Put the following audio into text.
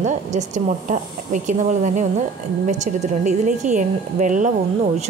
Just മുട്ട വെക്കുന്ന പോലെ തന്നെ ഒന്ന് വെച്ചെടുത്തിട്ടുണ്ട്. ഇതിലേക്ക് വെള്ളമൊന്നും ഒഴിച്ചു.